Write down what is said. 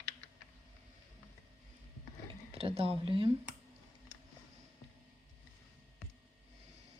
І придавлюємо.